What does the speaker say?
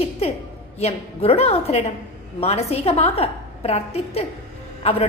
M குருநாதரிடம் மானசீகமாக பிரார்த்தித்து அவருடைய.